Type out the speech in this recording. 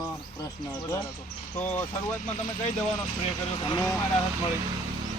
પ્રશ્ન હતો. વધારે હતો. તો શરૂઆતમાં તમે કઈ દવાનો સ્પ્રે કર્યો તો તમને રાહત મળી?